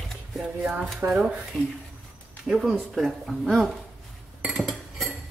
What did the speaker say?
Aqui pra virar uma farofinha. Eu vou misturar com a mão.